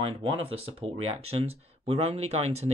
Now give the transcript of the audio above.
Find one of the support reactions, we're only going to